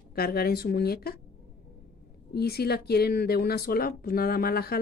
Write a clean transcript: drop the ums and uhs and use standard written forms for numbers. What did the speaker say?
cargar en su muñeca. Y si la quieren de una sola, pues nada más la jalan.